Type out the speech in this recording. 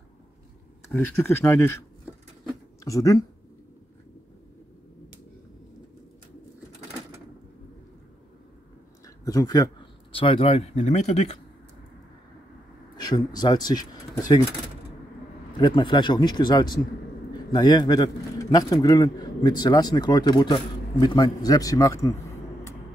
Die Stücke schneide ich so dünn. Das ist ungefähr 2-3 mm dick. Schön salzig. Deswegen wird mein Fleisch auch nicht gesalzen. Nachher wird das nach dem Grillen mit zerlassener Kräuterbutter und mit meinem selbstgemachten